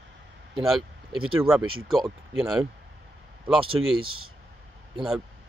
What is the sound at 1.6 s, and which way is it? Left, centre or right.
Speech, right.